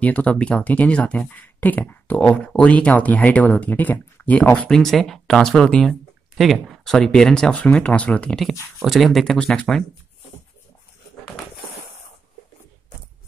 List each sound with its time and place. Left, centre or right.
0.0 s speech: centre
4.6 s speech: centre
8.4 s speech: centre